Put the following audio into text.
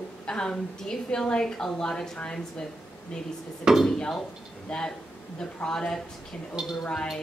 Do you feel like a lot of times with maybe specifically Yelp, that the product can override